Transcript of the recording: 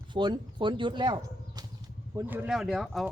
ฝนหยุดแล้ว ฝนหยุดแล้ว เดี๋ยวเอา